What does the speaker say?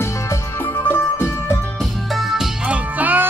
เอาซ้า